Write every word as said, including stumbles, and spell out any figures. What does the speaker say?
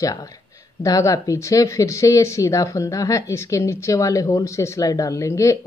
चार। धागा पीछे, फिर से ये सीधा फंदा है, इसके नीचे वाले होल से सिलाई डाल लेंगे।